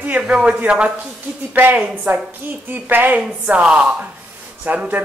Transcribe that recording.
Abbiamo tirato, ma chi ti pensa? Chi ti pensa? Salute.